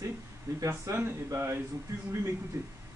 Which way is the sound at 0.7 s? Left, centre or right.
Right.